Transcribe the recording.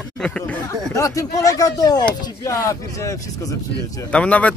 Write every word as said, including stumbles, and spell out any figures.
Na tym polega dowcip, ja pierdzielę, wszystko zepsujecie. Tam nawet